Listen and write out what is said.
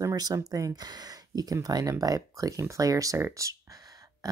Them or something, you can find them by clicking player search.